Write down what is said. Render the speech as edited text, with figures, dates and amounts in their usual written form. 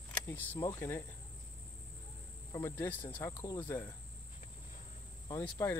He's smoking it from a distance. How cool is that? Only spider.